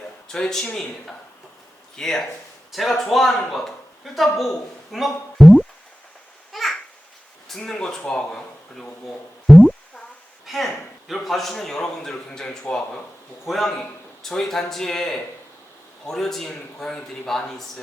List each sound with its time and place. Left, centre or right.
0.3 s speech: centre
4.9 s a sound: centre
6.5 s babbling: centre
7.4 s speech: centre
9.5 s a sound: centre
11.1 s speech: centre
13.4 s speech: centre